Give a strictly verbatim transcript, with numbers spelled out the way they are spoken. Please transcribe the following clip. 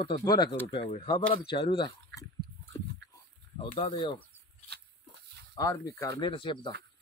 ته دوه لکه روپۍ وي. خبره د چالو ده. او دا د یو آرمي کارنیل صاحب ده.